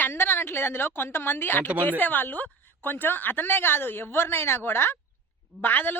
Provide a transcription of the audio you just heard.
అందరూ అనట్లేదు, అందులో కొంతమంది అట్లా చేసే వాళ్ళు కొంచెం, అతనే కాదు ఎవరినైనా కూడా బాధలు.